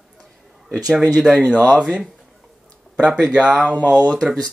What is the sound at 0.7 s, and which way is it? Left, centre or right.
Speech, centre.